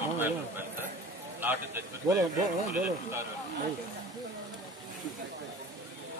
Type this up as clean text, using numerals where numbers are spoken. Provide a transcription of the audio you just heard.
రూపాయలు సార్. నాటు.